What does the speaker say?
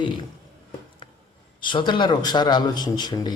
సోదరులారా, ఒకసారి ఆలోచించండి.